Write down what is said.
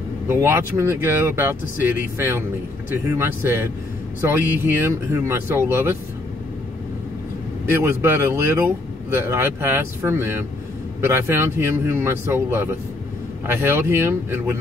The watchmen that go about the city found me, to whom I said, Saw ye him whom my soul loveth? It was but a little that I passed from them, but I found him whom my soul loveth. I held him and would